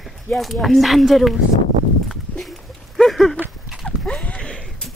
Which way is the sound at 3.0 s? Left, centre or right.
Centre.